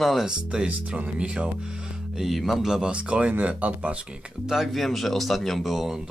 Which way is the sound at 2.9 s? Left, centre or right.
Right.